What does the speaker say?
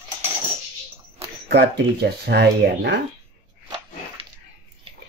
कात्रीच्या सहाय्यानं.